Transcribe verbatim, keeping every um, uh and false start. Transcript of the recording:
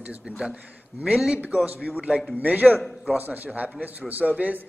Has been done mainly because we would like to measure gross national happiness through surveys.